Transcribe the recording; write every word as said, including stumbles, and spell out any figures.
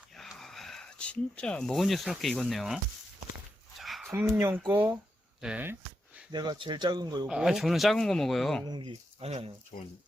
야, 진짜 먹음직스럽게 익었네요. 선민이 형 거, 네. 내가 제일 작은 거 요거. 아, 저는 작은 거 먹어요. 공기. 아니 아니. 저건.